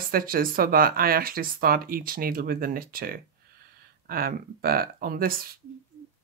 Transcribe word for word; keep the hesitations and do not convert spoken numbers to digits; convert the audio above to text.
Stitches so that I actually start each needle with a knit two. Um, but on this